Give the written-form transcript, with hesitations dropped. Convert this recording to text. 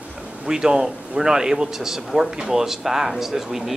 We're not able to support people as fast as we need.